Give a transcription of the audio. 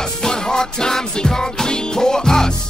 But hard times and concrete pour us.